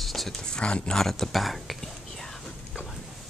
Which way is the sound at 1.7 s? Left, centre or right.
Centre.